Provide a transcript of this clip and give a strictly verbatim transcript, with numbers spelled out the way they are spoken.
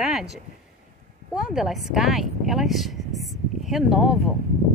Quando elas caem, elas renovam.